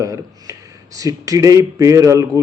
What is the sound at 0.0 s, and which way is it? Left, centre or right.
A man's voice, centre.